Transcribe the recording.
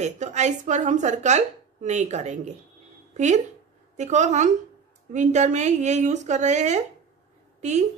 तो आइस पर हम सर्कल नहीं करेंगे। फिर देखो हम विंटर में ये यूज कर रहे हैं टी।